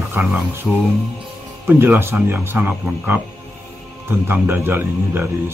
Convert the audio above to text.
Akan langsung penjelasan yang sangat lengkap tentang Dajjal ini dari